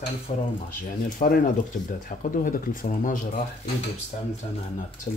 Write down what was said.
تاع الفروماج، يعني الفرينة دوك تبدا تحقد وهذاك الفروماج راح يذوب. استعملت أنا هنا.